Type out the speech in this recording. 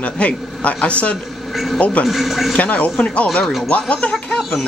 Hey, I said open. Can I open it? Oh, there we go. What the heck happened?